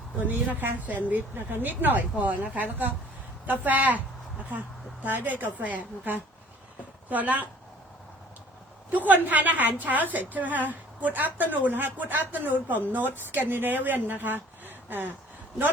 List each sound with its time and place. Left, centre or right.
0.3 s a woman's voice: right
5.0 s a woman's voice: right
9.0 s a woman's voice: right